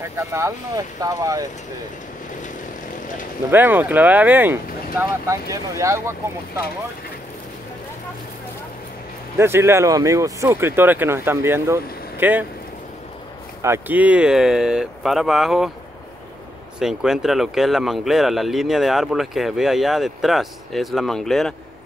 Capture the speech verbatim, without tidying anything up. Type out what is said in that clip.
El canal no estaba, este... Nos vemos, que le vaya bien. No estaba tan lleno de agua como está hoy. Decirle a los amigos suscriptores que nos están viendo que aquí eh, para abajo se encuentra lo que es la manglera. La línea de árboles que se ve allá detrás es la manglera.